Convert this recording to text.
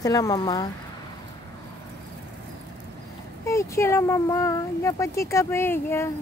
Esta es la mamá. Eche la mamá, la patica bella.